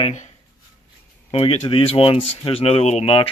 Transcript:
When we get to these ones, there's another little notch.